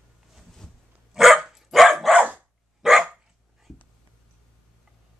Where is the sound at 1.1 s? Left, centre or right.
Centre.